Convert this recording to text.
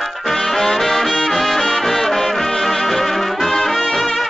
(no speech)